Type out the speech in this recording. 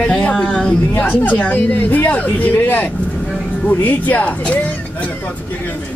哎呀，真正。你要是一个咧，旧年食。